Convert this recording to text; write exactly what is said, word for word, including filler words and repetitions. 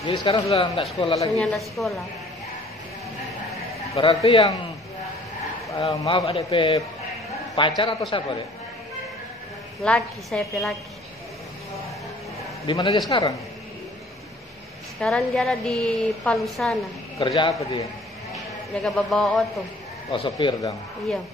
Jadi sekarang sudah tidak sekolah lagi? Sudah tidak sekolah. Berarti yang eh, maaf, ada pe pacar atau siapa deh? Laki, saya pe laki. Di mana dia sekarang? Sekarang dia ada di Palu sana. Kerja apa dia? Jaga bawa oto. Oh, sopir dong. Iya.